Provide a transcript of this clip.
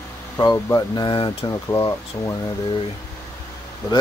Probably about 9, 10 o'clock, somewhere in that area. But